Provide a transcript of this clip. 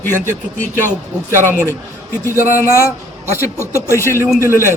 की यांच्या चुकीच्या उपचारामुळे किती जणांना असे फक्त पैसे लिहून दिलेले आहेत.